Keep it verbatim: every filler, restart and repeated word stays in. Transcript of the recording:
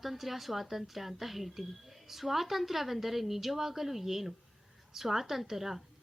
ಸ್ವಾತಂತ್ರ್ಯ ಸ್ವಾತಂತ್ರ್ಯ ಅಂತ ಹೇಳ್ತೀವಿ. ಸ್ವಾತಂತ್ರ್ಯವೆಂದರೆ ನಿಜವಾಗಲೂ ಏನು? ಸ್ವಾತಂತ್ರ್ಯ.